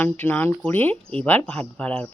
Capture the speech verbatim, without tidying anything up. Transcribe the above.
স্নান করে এবার ভাত বাড়ার।